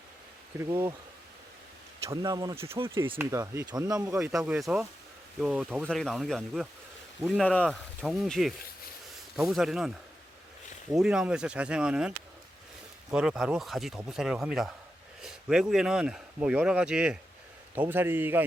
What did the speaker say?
그리고 전나무는 지금 초입지에 있습니다. 이 전나무가 있다고 해서 요 더부살이가 나오는 게 아니고요. 우리나라 정식 더부살이는 오리나무에서 자생하는 거를 바로 가지 더부살이라고 합니다. 외국에는 뭐 여러 가지 더부살이가.